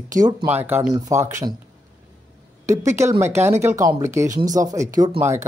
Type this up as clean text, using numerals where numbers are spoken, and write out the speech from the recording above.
Acute myocardial infarction. Typical mechanical complications of acute myocardial